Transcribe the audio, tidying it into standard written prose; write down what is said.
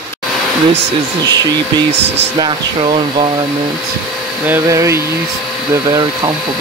This is the sheepies' natural environment. They're very comfortable.